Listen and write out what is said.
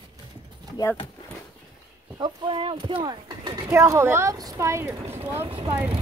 Yep. Hopefully I don't kill any. Here, I'll hold it. Love spiders. Love spiders.